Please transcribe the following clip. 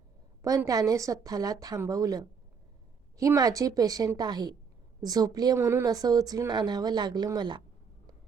पण त्याने स्वतःला थांबवलं. ही माझी पेशंट आहे. झोपलीय म्हणून असं उचलून आणावं लागलं मला.